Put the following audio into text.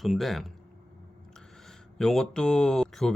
인데 요것도.